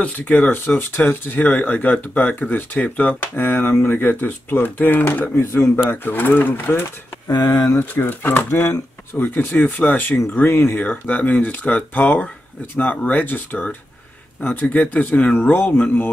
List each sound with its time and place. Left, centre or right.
0.0 s speech: left
0.5 s speech: left
5.4 s speech: left
5.9 s speech: left
7.2 s speech: left
7.8 s speech: left
10.8 s speech: left